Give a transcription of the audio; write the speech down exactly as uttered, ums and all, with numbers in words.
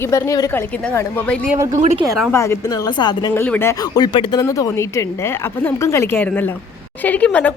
ഈ പറഞ്ഞ ഇവർ കളിക്കുന്ന കാണുമ്പോൾ വലിയവർക്കും കൂടി കയറാൻ പാകത്തിനുള്ള സാധനങ്ങൾ ഇവിടെ ഉൾപ്പെടുത്തണമെന്ന് തോന്നിയിട്ടുണ്ട്. അപ്പം നമുക്കും കളിക്കാമായിരുന്നല്ലോ. ശരിക്കും പറഞ്ഞാൽ.